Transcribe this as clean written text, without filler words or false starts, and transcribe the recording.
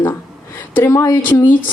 Тримають міць.